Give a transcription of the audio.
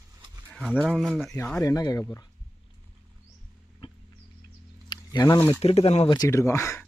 அதெல்லாம் ஒன்றும் இல்லை, யார் என்ன கேட்க போகிறோம்? ஏன்னா நம்ம திருட்டுத்தனமாக பறிச்சுக்கிட்டு இருக்கோம்.